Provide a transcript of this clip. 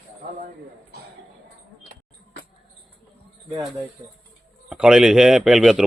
ખળેલી છે, પેલ વેતરું.